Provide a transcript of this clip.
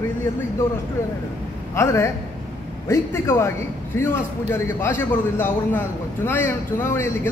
ಇಲ್ಲಿ ಎಲ್ಲ ಇದ್ದವರು ಅಷ್ಟು ಜನ ಹೇಳಿದರು. ಆದರೆ ವೈಯಕ್ತಿಕವಾಗಿ ಶ್ರೀನಿವಾಸ ಪೂಜಾರಿಗೆ ಭಾಷೆ ಬರುವುದಿಲ್ಲ, ಅವ್ರನ್ನ ಚುನಾವಣೆಯಲ್ಲಿ.